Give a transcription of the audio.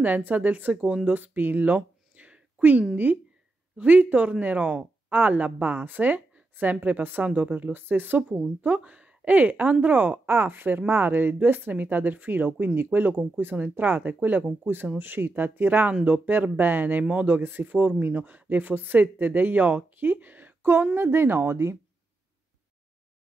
Del secondo spillo. Quindi ritornerò alla base, sempre passando per lo stesso punto, e andrò a fermare le due estremità del filo, quindi quello con cui sono entrata e quello con cui sono uscita, tirando per bene in modo che si formino le fossette degli occhi con dei nodi.